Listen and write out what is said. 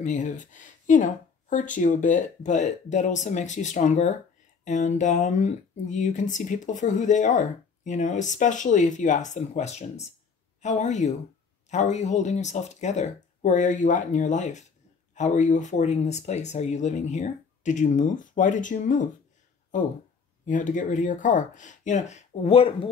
May have, you know, hurt you a bit, but that also makes you stronger. And you can see people for who they are, you know, especially if you ask them questions. How are you? How are you holding yourself together? Where are you at in your life? How are you affording this place? Are you living here? Did you move? Why did you move? Oh, you had to get rid of your car. You know, what?